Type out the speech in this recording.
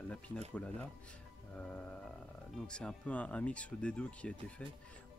La pina colada. Donc c'est un peu un mix des deux qui a été fait.